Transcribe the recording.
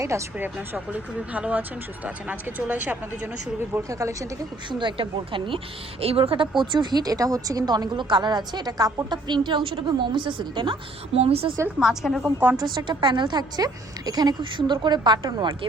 আশা করি আপনারা সকলেই খুবই ভালো আছেন, সুস্থ আছেন। আজকে চলে এসে আপনাদের জন্য সুরভি বোরখা কালেকশন থেকে খুব সুন্দর একটা বোরখা নিয়ে। এই বোরখাটা প্রচুর হিট। এটা হচ্ছে কিন্তু অনেকগুলো কালার আছে। এটা কাপড়টা প্রিন্টের অংশটা হবে মমিসা সিল্ক, তাই না? মমিসা সিল্ক, মাঝখানে এরকম কন্ট্রাস্ট একটা প্যানেল থাকছে। এখানে খুব সুন্দর করে বাটন ওয়ার্ক।